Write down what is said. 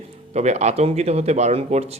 তবে আতঙ্কিত হতে বারণ করছে।